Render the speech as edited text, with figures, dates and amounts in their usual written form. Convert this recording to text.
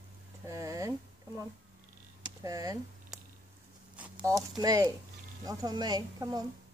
Turn. Come on. Turn. Off me. Not on me. Come on.